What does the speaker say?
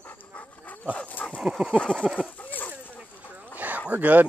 Yeah, we're good.